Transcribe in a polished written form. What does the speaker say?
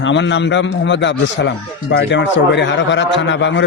আমার নামটা মোহাম্মদ আব্দুল সালাম, বাড়িটা আমার চৌবাড়ি হাড়োপাড়া, থানা বাঙ্গুর।